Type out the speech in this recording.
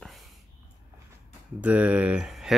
The